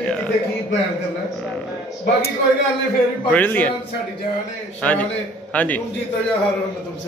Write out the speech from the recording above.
کتے کی پلان کرنا۔ باقی کوئی گل نہیں، فیر وی پاکستان ساڈی جان ہے، شان ہے۔ ہاں جی۔ تم جیتو یا ہارو، ہم تم سے۔